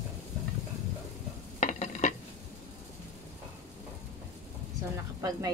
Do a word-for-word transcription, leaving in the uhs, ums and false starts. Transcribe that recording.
So, nakapag